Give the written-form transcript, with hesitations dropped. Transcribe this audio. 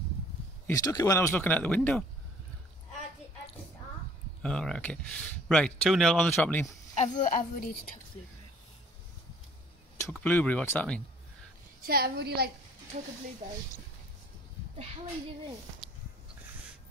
You stuck it when I was looking out the window. I did that. All right, okay. Right, 2-0 on the trampoline. I've already took blueberry. Took blueberry, what's that mean? So I've already, like, took a blueberry. The hell are you doing?